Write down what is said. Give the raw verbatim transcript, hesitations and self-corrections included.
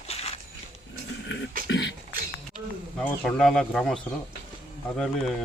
ನಾವು ಸೊಂಡಾಲ ಗ್ರಾಮಸ್ಥರು. ಅದರಲ್ಲಿ.